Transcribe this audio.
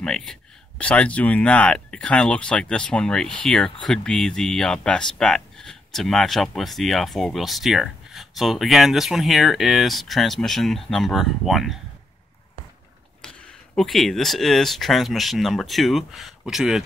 Make. Besides doing that, it kind of looks like this one right here could be the best bet to match up with the four-wheel steer. So again, this one here is transmission number 1. Okay, this is transmission number 2, which we have